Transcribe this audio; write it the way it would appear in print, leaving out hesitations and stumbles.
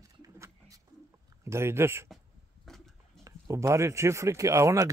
Da ideš. Obari čiflike, a ona.